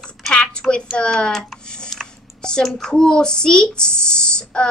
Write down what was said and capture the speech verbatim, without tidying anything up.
Packed with uh, some cool seats. Uh,